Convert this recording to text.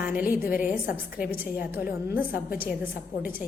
Channel ഇതുവരെ subscribe ചെയ്യാത്തപോലെ ഒന്ന് sub ചെയ്ത് സപ്പോർട്ട്.